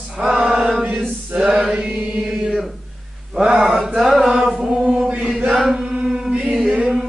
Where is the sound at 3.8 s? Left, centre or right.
Centre.